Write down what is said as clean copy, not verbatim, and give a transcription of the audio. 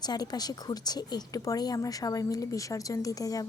চারিপাশে ঘুরছে। একটু পরেই আমরা সবাই মিলে বিসর্জন দিতে যাব।